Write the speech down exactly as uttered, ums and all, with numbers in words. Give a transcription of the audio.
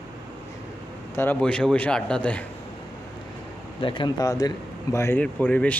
তারা বসে বসে আড্ডা দেয়। দেখেন তাদের বাইরের পরিবেশ।